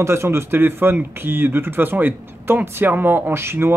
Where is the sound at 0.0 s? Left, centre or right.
Right.